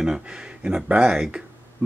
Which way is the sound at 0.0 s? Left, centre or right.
Centre.